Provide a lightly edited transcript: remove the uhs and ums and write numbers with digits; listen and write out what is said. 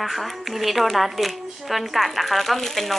นะคะมินิโดนัทดิโดนกัดนะคะ แล้วก็มีเป็นน